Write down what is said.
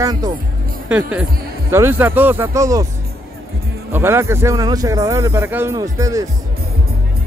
Canto. Saludos a todos, a todos. Ojalá que sea una noche agradable para cada uno de ustedes.